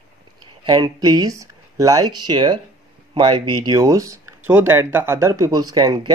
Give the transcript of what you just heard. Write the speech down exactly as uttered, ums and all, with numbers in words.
And please like, share my videos so that the other peoples can get.